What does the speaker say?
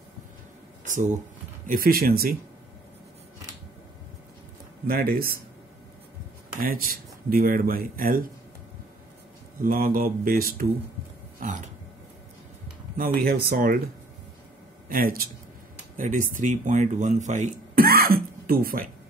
So efficiency, that is H divided by L log of base 2 R. Now we have solved H, that is 3.1525.